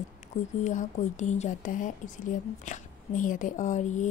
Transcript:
क्योंकि यहाँ कोई नहीं जाता है इसलिए हम नहीं जाते। और ये।